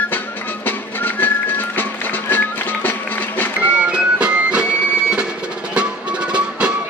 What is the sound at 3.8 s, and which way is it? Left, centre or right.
Music, centre.